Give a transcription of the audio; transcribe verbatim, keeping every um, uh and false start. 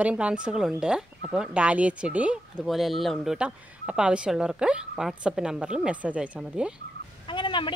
പ്ലാന്റ്സുകളുണ്ട്. അപ്പോൾ ഡാലിയ ചെടി അതുപോലെ എല്ലാം ഉണ്ട് കേട്ടോ. അപ്പോൾ ആവശ്യമുള്ളവർക്ക് വാട്സപ്പ് നമ്പറിൽ മെസ്സേജ് അയച്ചാൽ മതി. അങ്ങനെ നമ്മുടെ.